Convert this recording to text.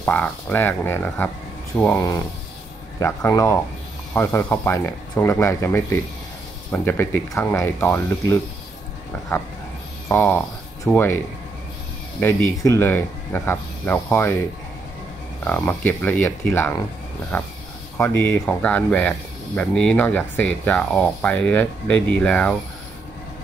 ปากแรกเนี่ยนะครับช่วง จากข้างนอกค่อยๆเข้าไปเนี่ยช่วงแรกๆจะไม่ติด มันจะไปติดข้างในตอนลึกๆนะครับ ก็ช่วย ได้ดีขึ้นเลยนะครับแล้วค่อย มาเก็บละเอียดทีหลังนะครับข้อดีของการแหวกแบบนี้นอกจากเศษจะออกไปได้ดีแล้ว